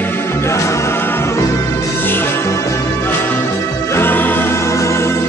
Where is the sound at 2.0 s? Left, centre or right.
Left.